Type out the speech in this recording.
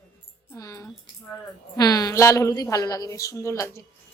হুম হুম, লাল হলুদই ভালো লাগে, বেশ সুন্দর লাগছে।